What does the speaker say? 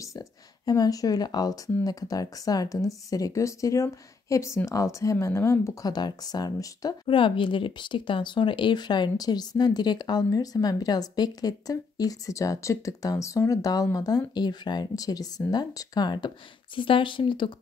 Hemen şöyle altının ne kadar kızardığını sizlere gösteriyorum. Hepsinin altı hemen hemen bu kadar kızarmıştı. Kurabiyeleri piştikten sonra airfryer'ın içerisinden direkt almıyoruz. Hemen biraz beklettim. İlk sıcağı çıktıktan sonra dağılmadan airfryer'ın içerisinden çıkardım. Sizler şimdi